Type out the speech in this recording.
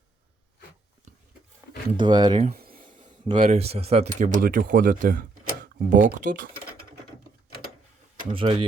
Двері. Двері все-таки будуть уходити в бок тут. Вже є.